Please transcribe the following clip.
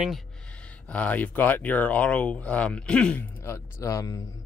You've got your auto